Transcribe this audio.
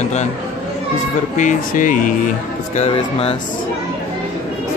Entran en superficie y pues cada vez más.